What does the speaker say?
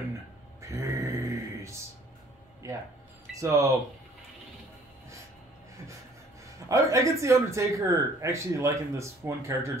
Peace. Yeah. So I can see Undertaker actually liking this one character.